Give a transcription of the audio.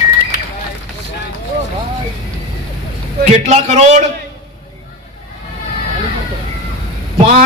કેટલા કરોડ?